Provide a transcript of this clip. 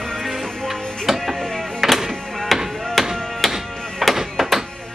It won't take away my love.